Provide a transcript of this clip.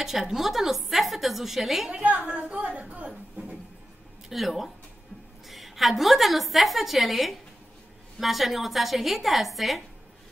שהדמות הנוספת הזו שלי. רגע, אבל הקוד, הקוד. לא. הדמות הנוספת שלי, מה שאני רוצה שהיא תעשה,